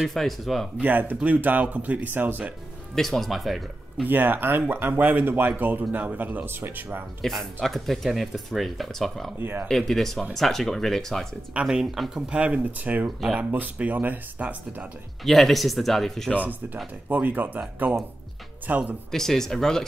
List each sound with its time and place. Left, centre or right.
0.0 s speech: centre
0.7 s speech: right
2.9 s speech: centre
4.0 s speech: right
7.2 s speech: centre
9.4 s speech: right
9.7 s speech: centre
11.6 s speech: centre; by 14.9 s right
15.2 s speech: centre
16.4 s speech: right
19.1 s speech: centre